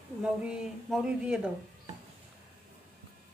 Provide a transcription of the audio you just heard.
মৌরি মৌরি দিয়ে দাও।